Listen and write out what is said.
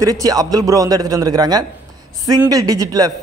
Trichy Abdul bro வந்து எடுத்துகிட்டு வந்திருக்காங்க. சிங்கிள் டிஜிட்டில்.